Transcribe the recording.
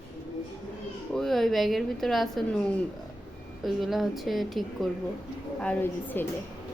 ওই ওই ব্যাগের ভিতরে আছে ওইগুলো হচ্ছে ঠিক করব। আর ওই যে ছেলে।